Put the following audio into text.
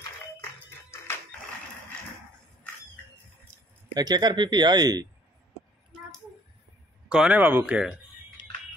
केकर पीपी आई? कौने बाबू के?